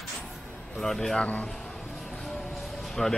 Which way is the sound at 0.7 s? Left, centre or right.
Centre.